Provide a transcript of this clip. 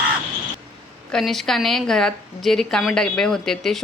कनिष्काने घरात जे रिकामे डबे होते ते.